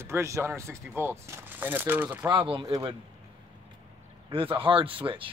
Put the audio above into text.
Bridged to 160 volts, and if there was a problem, it would, it's a hard switch.